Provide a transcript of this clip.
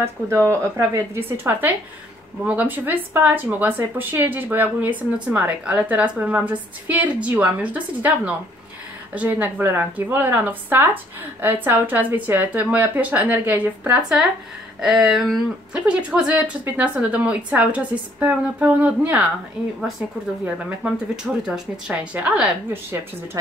Do prawie 24, bo mogłam się wyspać i mogłam sobie posiedzieć, bo ja ogólnie jestem nocymarek, ale teraz powiem Wam, że stwierdziłam już dosyć dawno, że jednak wolę ranki, wolę rano wstać, cały czas, wiecie, to moja pierwsza energia idzie w pracę, i później przychodzę przed 15 do domu i cały czas jest pełno, pełno dnia i właśnie, kurde, uwielbiam, jak mam te wieczory, to aż mnie trzęsie, ale już się przyzwyczaiłam.